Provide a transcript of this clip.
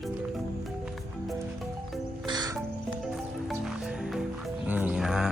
นี่นะฮะ